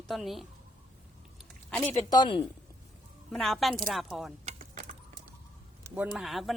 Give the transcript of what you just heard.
ต้นนี้ อันนี้เป็นต้น มะนาวแป้นชฎาพร บนมหา